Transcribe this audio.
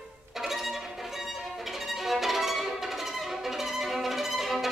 (no speech)